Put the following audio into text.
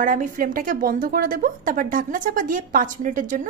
আর আমি ফ্লেমটাকে বন্ধ করে দেবো। তারপর ঢাকনা চাপা দিয়ে 5 মিনিটের জন্য।